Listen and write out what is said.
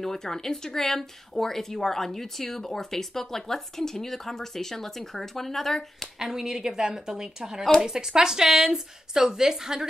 If you're on Instagram or if you are on YouTube or Facebook, like, let's continue the conversation. Let's encourage one another. And we need to give them the link to 136 questions. So this 100.